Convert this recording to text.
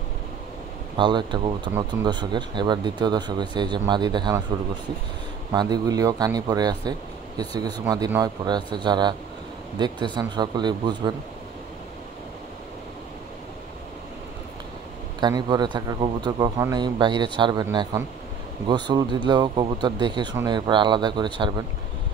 ভালো একটা কবুতর নতুন দশকের। এবার দ্বিতীয় দশক হয়েছে। এই যে মাদি দেখানো শুরু করছি, মাদিগুলিও কানি পরে আছে, কিছু কিছু মাদি নয় পরে আছে। যারা দেখতেছেন সকলেই বুঝবেন। কানি পরে থাকা কবুতর কখনোই বাইরে ছাড়বেন না। এখন গোসল দিলেও কবুতর দেখে শুনে এরপর আলাদা করে ছাড়বেন।